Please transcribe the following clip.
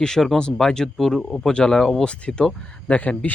কিশোরগঞ্জ বাজিতপুর উপজেলায় অবস্থিত। দেখেন।